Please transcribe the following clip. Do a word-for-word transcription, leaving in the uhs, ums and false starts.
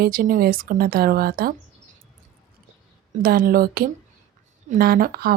క్యాబేజీని వేసుకున్న తర్వాత దానిలోకి నాన.